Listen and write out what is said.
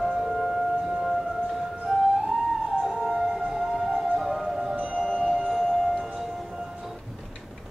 (no speech)